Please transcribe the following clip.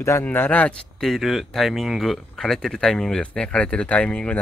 普段なら散っているタイミング、枯れてるタイミングですね。枯れてるタイミングな